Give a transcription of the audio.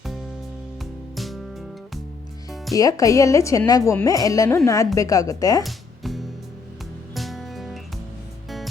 ಈಗ ಕೈಯಲ್ಲೇ ಚೆನ್ನಾಗಿ ಒಮ್ಮೆ ಎಲ್ಲನೂ ನಾದಬೇಕಾಗುತ್ತೆ.